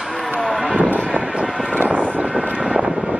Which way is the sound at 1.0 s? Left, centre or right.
Right.